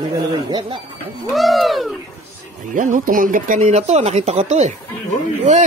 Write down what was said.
Ayan, oh, tumanggap kanina to. Nakita ko to eh. Uy!